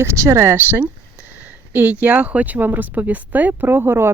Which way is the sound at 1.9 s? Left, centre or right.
Right.